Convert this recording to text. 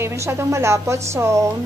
Masyadong malapot, so